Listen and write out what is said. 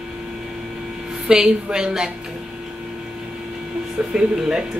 Favorite lector. What's the favorite lector?